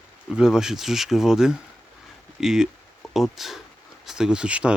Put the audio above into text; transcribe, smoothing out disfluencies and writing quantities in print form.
Wlewa się troszeczkę wody i z tego co czytałem,